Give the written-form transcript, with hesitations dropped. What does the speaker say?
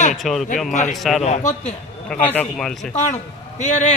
6 રૂપિયા. માલ સારો, ટકાટક માલ છે. 91 13.